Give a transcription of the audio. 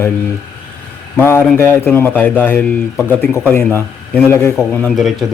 Dahil maaaring kaya ito namatay dahil pagdating ko kanina, inilagay ko ng diretso.